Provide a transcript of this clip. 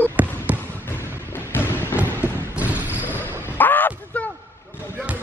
Ah putain!